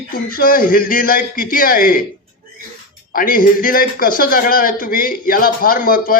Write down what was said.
तुमचं healthy life किती आहे आणि हेल्दी लाईफ कसं जगणार आहे तुम्ही, याला फार महत्त्व आहे.